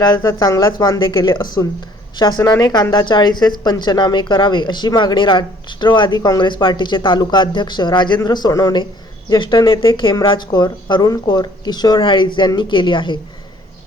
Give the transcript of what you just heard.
चांगलाच वांदे केले असून शासनाने कांदा चाळीचेच पंचनामे करावे अशी मागणी राष्ट्रवादी काँग्रेस पार्टीचे तालुका अध्यक्ष राजेंद्र सोनवणे, ज्येष्ठ नेते खेमराज कोर, अरुण कोर, किशोर हाळीज यांनी केली आहे.